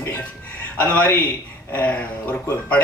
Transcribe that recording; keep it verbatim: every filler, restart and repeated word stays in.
முடியாது. அந்த மாதிரி ஒரு படை.